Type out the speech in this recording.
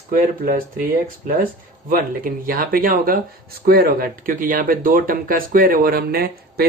Square plus 3x plus 1। लेकिन यहाँ पे क्या होगा, स्क्वायर होगा, क्योंकि यहाँ पे दो टर्म का स्क्वायर है और हमने